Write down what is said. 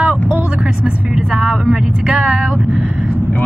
All the Christmas food is out and ready to go.